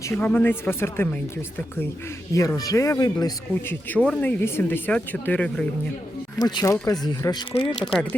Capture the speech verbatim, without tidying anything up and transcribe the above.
Чи гаманець в асортименті ось такий. Є рожевий, блискучий, чорний, вісімдесят чотири гривні. Мочалка з іграшкою, така як.